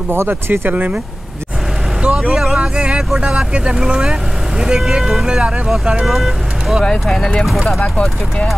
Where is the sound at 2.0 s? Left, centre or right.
Centre.